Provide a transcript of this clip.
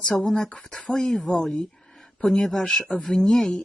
Pocałunek w Twojej woli, ponieważ w niej.